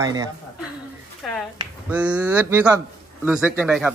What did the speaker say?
เนี่ย ค่ะ ปื๊ด มีความรู้สึกจังใดครับ